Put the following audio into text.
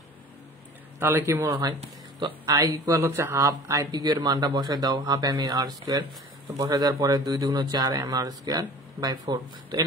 তাহলে কি মনে হয়? তো I equal হচ্ছে half, I P এর মানটা বসায় দাও, half M R square. তো বসায় দেওয়ার পরে 2 দুগুণ 4 M R square by 4। তো এটা।